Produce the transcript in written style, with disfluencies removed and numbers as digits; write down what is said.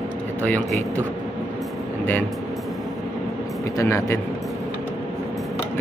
Ito yung A2. And then, higpitan natin.